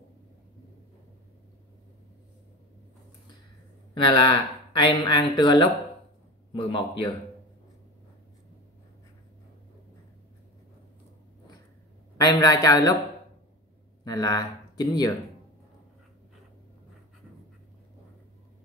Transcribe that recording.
Này là em ăn trưa lúc 11 giờ. Em ra chơi lúc này là 9 giờ.